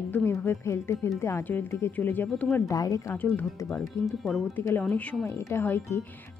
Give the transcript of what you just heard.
একদম এভাবে ফেলতে ফেলতে আঁচলের দিকে চলে যাব। তোমরা ডাইরেক্ট আঁচল ধরতে পারো, কিন্তু পরবর্তীকালে অনেক সময় এটা হয় কি,